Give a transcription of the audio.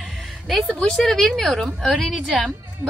Neyse, bu işleri bilmiyorum. Öğreneceğim.